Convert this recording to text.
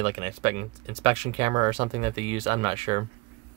Like an inspection camera or something that they use, I'm not sure.